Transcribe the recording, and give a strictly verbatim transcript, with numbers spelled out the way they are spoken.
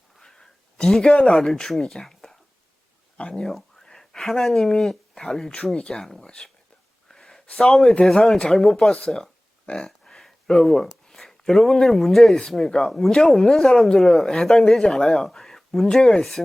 네가 나를 죽이게 한다. 아니요. 하나님이 나를 죽이게 하는 것입니다. 싸움의 대상을 잘못 봤어요. 네. 여러분, 여러분들이 문제가 있습니까? 문제가 없는 사람들은 해당되지 않아요. 문제가 있으면.